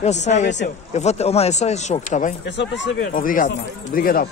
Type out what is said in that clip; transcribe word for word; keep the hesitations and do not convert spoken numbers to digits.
Eu sei, eu sei. Eu vou te... Oh, mano, é só esse jogo, tá bem? É só para saber. Obrigado, mano. Obrigadão.